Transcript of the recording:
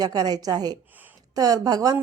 करायचं आहे. तर भगवान.